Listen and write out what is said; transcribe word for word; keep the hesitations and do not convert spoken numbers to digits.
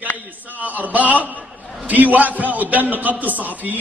جاي الساعة أربعة في وقفة قدام نقابة الصحفيين.